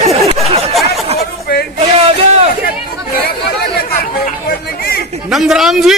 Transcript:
Nandram जी।